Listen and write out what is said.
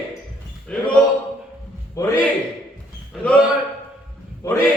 일곱, 머리, 여덟, 머리.